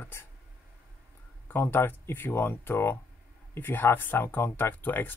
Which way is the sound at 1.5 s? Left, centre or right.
Left.